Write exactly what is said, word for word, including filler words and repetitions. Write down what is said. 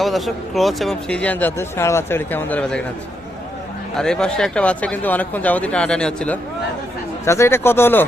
দর্শক, ক্রস এবং ফ্রিজিয়ান জাতের ষাঁড় বাচ্চাগুলি কেমন দরে বেচা কেনা হচ্ছে। আর এই পাশে একটা বাচ্চা কিন্তু অনেকক্ষণ যাবতই টানাটানি হচ্ছিল। চাচা, এটা কত হলো?